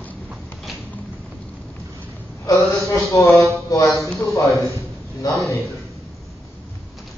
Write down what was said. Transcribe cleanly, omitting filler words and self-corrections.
Let's first go and simplify this denominator.